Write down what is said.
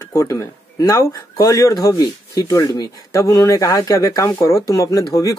Coat में। Now call your dhobi, he told me. तब उन्होंने कहा कि अब एक काम करो, तुम अपने धोबी।